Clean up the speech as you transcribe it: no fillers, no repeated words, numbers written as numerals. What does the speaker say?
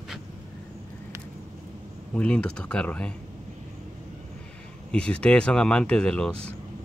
Muy lindos estos carros, ¿eh? Y si ustedes son amantes de los